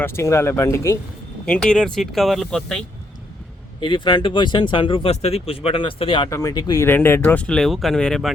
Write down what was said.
Rusting రాలే బండికి. Interior seat కవర్లు కొత్తవి. ఇది front position, sun roof వస్తుంది, పుష్ బటన్ వస్తుంది, ఆటోమేటిక్. ఈ రెండు హెడ్ రెస్ట్ లేవు, కానీ వేరే బండి.